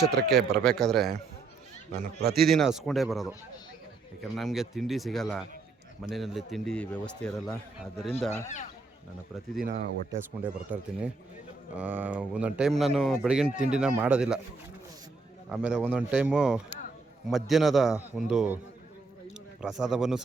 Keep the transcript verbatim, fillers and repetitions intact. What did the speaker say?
ಕ್ಷೇತ್ರಕ್ಕೆ ಬರಬೇಕಾದ್ರೆ ನಾನು ಪ್ರತಿದಿನ ಹಸ್ಕೊಂಡೇ ಬರೋದು. ಯಾಕೆಂದರೆ ನಮಗೆ ತಿಂಡಿ ಸಿಗಲ್ಲ, ಮನೆಯಲ್ಲಿ ತಿಂಡಿ ವ್ಯವಸ್ಥೆ ಇರಲ್ಲ. ಆದ್ದರಿಂದ ನಾನು ಪ್ರತಿದಿನ ಹೊಟ್ಟೆ ಹಸ್ಕೊಂಡೇ ಬರ್ತಾಯಿರ್ತೀನಿ. ಒಂದೊಂದು ಟೈಮ್ ನಾನು ಬೆಳಗಿನ ತಿಂಡಿನ ಮಾಡೋದಿಲ್ಲ. ಆಮೇಲೆ ಒಂದೊಂದು ಟೈಮು ಮಧ್ಯಾಹ್ನದ ಒಂದು ಪ್ರಸಾದವನ್ನು.